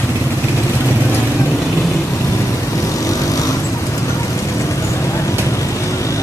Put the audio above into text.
(no speech)